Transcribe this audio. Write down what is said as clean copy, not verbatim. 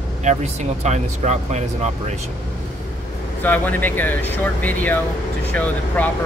every single time this grout plant is in operation. So I want to make a short video to show the proper